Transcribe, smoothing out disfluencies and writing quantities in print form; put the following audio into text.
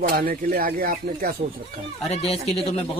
बढ़ाने के लिए आगे आपने क्या सोच रखा है? अरे देश के लिए तो मैं बहुत।